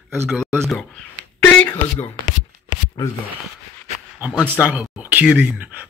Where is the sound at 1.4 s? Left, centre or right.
Left.